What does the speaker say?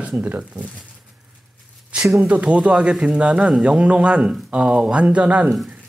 말씀드렸던 게. 지금도 도도하게 빛나는 영롱한 완전한.